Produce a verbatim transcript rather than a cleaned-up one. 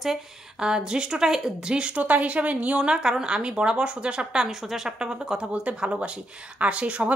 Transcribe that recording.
ধৃষ্টতা ধৃষ্টতা হিসেবে নিও না, কারণ আমি বরাবর সোজা সাপটা, আমি সোজা সাপটাভাবে কথা বলতে ভালোবাসি, আর সেই স্বভাব।